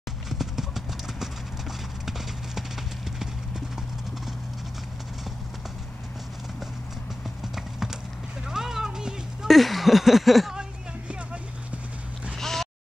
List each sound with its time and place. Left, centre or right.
0.3 s clip-clop: centre
7.4 s clip-clop: centre
8.5 s a sound: centre
12.4 s boat: centre